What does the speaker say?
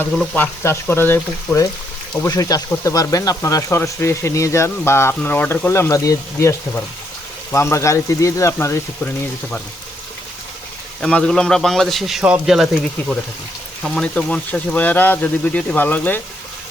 মাছগুলো চাষ করা যায় পুকুরে, অবশ্যই চাষ করতে পারবেন। আপনারা সরাসরি এসে নিয়ে যান বা আপনারা অর্ডার করলে আমরা দিয়ে দিয়ে আসতে পারবো, বা আমরা গাড়িতে দিয়ে দিলে আপনারা রিসিভ করে নিয়ে যেতে পারবেন। এই মাছগুলো আমরা বাংলাদেশের সব জেলাতেই বিক্রি করে থাকি। সম্মানিত মৎস্যচাষী ভাইয়েরা, যদি ভিডিওটি ভালো লাগলে